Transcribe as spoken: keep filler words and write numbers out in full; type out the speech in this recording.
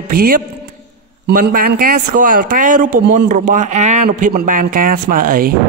ភាពមិនបានការស្គាល់តែរូបមន្តរបស់អានុភាពមិនបានការស្មើអី?